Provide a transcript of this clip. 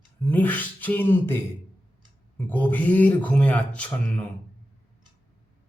নিশ্চিন্তে গভীর ঘুমে আচ্ছন্ন।